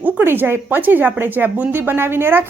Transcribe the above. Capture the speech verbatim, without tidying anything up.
ઉકળી જાય પછી જ આપણે જે આ બુંદી બનાવીને રાખી.